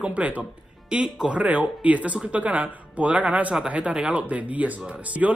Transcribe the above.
Completo y correo y esté suscrito al canal, podrá ganarse la tarjeta de regalo de $10. Yo